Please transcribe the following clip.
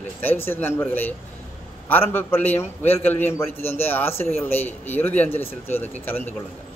தயவுசெய்து நண்பர்களே, ஆரம்ப பள்ளியும் உயர்கல்வியும் படித்து தந்த ஆசிரியர்களை இறுதி அஞ்சலி செலுத்துவதற்கு கலந்து கொள்ளுங்கள்.